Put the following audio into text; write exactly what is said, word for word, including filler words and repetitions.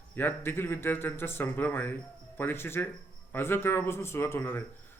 यात देखील विद्यार्थ्यांचा संभ्रम आहे. परीक्षेचे अर्ज केव्हापासून सुरुवात होणार आहे?